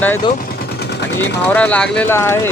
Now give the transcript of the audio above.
आहे तो आणि मावरा लागलेला आहे.